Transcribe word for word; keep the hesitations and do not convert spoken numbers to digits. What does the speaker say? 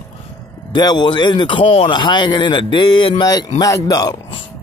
that was in the corner hanging in a dead Mac- McDonald's.